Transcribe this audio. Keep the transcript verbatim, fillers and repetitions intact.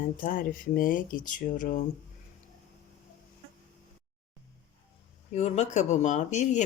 Tarifime geçiyorum. Yoğurma kabıma bir